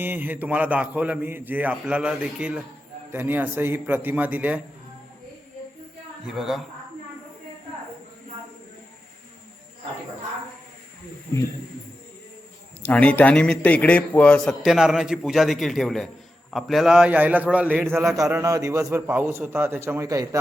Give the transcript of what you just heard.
हे तुम्हाला दाखवलं मी, जे आपल्याला देखील त्यांनी असं ही प्रतिमा दिली आहे. ही बघा. आणि त्यानिमित्त इकडे सत्यनारायणाची पूजा देखील ठेवली आहे. आपल्याला यायला थोडा लेट झाला, कारण दिवसभर पाऊस होता, त्याच्यामुळे काय येता.